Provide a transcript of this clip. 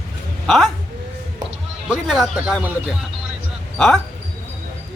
हा, बघितलं का आत्ता काय म्हणलं ते? हा.